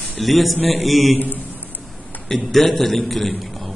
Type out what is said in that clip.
اللي هي اسمها إيه؟ ال data link layer اهو.